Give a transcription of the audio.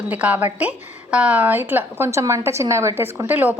కాబట్టి ఇట్లా కొంచెం మంట చిన్నగా పెట్టేసుకుంటే లోపల.